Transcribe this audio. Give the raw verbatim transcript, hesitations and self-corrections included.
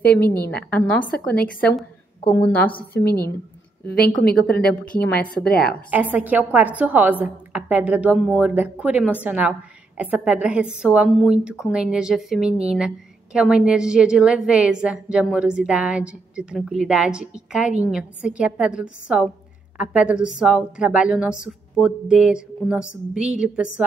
Feminina, a nossa conexão com o nosso feminino. Vem comigo aprender um pouquinho mais sobre elas. Essa aqui é o quartzo rosa, a pedra do amor, da cura emocional. Essa pedra ressoa muito com a energia feminina, que é uma energia de leveza, de amorosidade, de tranquilidade e carinho. Essa aqui é a pedra do sol. A pedra do sol trabalha o nosso poder, o nosso brilho pessoal.